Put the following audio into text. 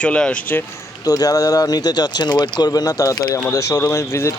চলে আসছে। তো যারা যারা নিতে চাচ্ছেন, ওয়েট করবেন না, তাড়াতাড়ি আমাদের শোরুমে ভিজিট।